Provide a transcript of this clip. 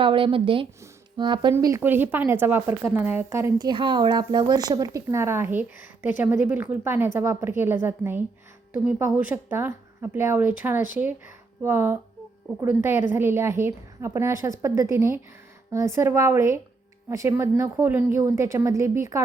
आवळ्यामध्ये आपण बिलकुलही पाण्याचा वापर करणार नाही, कारण की हा आवळा आपला वर्षभर टिकणारा आहे, त्याच्यामध्ये बिलकुल पाण्याचा वापर केला जात नाही. तुम्ही पाहू शकता आपले आवळे छान असे उकडून तयार झालेले आहेत. आपण अशाच पद्धतीने सर्व आवळे असे मधनं खोलून घेऊन त्याच्यामधले बी काढून.